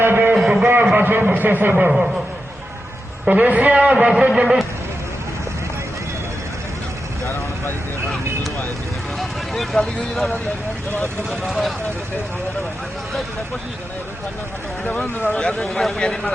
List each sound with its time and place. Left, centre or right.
0.0 s a sound: right
0.3 s a sound: centre
0.9 s a sound: right
1.3 s speech: right
1.7 s speech: centre
3.2 s a woman's voice: right
7.3 s vehicle: left
9.1 s speech: centre
15.3 s speech: centre